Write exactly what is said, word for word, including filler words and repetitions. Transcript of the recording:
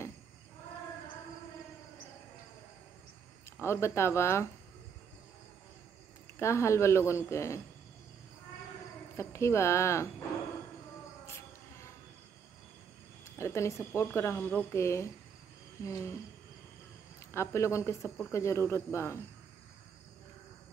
और बतावा का हाल बा लोगन के? सब ठीक बा? अरे तनी सपोर्ट करा हमरो के। हम्म, आप लोगन के सपोर्ट के जरूरत बा।